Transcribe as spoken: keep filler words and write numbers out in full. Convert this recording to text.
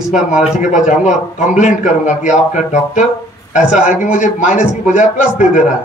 इस बार महाराज जी के पास जाऊंगा और कंप्लेंट करूंगा कि आपका डॉक्टर ऐसा है कि मुझे माइनस की बजाय प्लस दे दे रहा है।